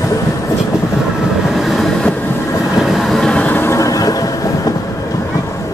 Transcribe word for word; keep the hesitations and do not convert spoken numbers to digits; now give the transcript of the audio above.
(no speech)